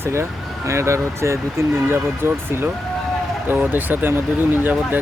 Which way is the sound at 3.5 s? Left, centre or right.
Right.